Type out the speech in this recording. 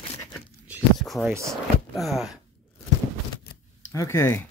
Jesus Christ. Okay.